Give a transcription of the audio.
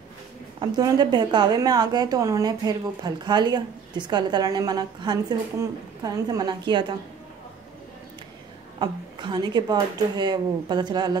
अब दोनों जब बहकावे में आ गए तो उन्होंने फिर वो फल खा लिया जिसका अल्लाह ताला ने मना खाने से मना किया था। अब खाने के बाद जो है वो पता चला अल्लाह।